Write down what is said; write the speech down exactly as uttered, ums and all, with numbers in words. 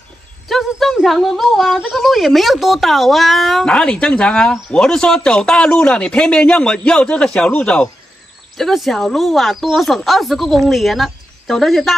就是正常的路啊，这个路也没有多陡啊。哪里正常啊？我都说走大路了，你偏偏让我绕这个小路走。这个小路啊，多省二十个公里啊，那走那些大。